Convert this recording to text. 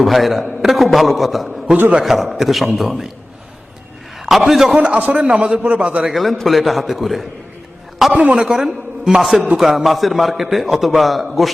ভাইরা, এটা খুব ভালো কথা, হুজুররা খারাপ, এতে সন্দেহ নেই। আপনি যখন আসরের নামাজের পরে বাজারে গেলেন থলেটা হাতে করে, আপনি মনে করেন মাছের দোকান, মাছের মার্কেটে অথবা গোশত।